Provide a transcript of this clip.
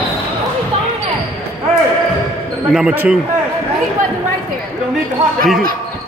Number 2. He wasn't right there. We don't need the hot dog.